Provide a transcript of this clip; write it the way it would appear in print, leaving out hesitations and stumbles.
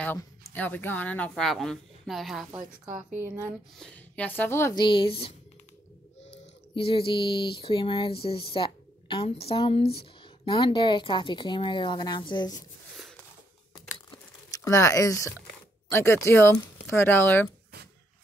It'll be gone, no problem. Another half likes coffee, and then you got several of these. These are the creamer. This is Ansoms non-dairy coffee creamer. They're 11 ounces. That is a good deal for $1.